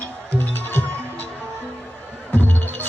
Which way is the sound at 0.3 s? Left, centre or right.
Left.